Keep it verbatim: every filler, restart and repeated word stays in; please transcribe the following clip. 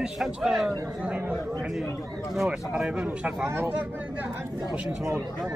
شحال يعني نوع تقريبا وشحال في عمره؟ واش نتوما ولا؟